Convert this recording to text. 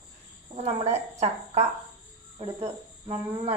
അപ്പോൾ നമ്മുടെ ചക്ക എടുത്ത് നന്നായി.